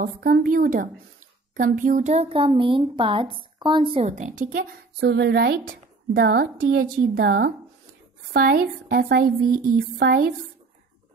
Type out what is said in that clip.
Of computer. Computer का main parts कौन से होते हैं, ठीक है। So will write the THE the 5 FIVE 5।